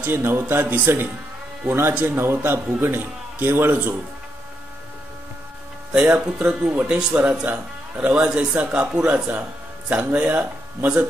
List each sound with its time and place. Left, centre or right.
0.0 s a man's voice: right
5.9 s a man's voice: centre